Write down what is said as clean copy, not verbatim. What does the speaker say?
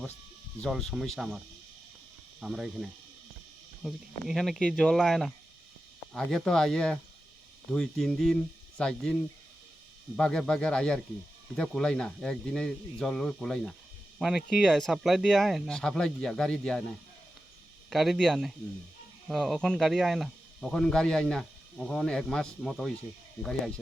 জল সমস্যা আমরা এখানে। এখানে কি জল আয় না? আগে তো আইয়ে 2-3 দিন, 4 দিন বাগের বাগের আইয়ে আর কি। এটা কুলাই না, একদিনে জল কুলাই না। মানে কি আয়, সাপ্লাই দিয়ে আয় না? সাপ্লাই দিয়া, গাড়ি দিয়া না। গাড়ি দিয়ে আনে? ও, এখন গাড়ি আয় না? এখন গাড়ি আয় না, এখন এক মাস মতো হয়েছে গাড়ি আইছে।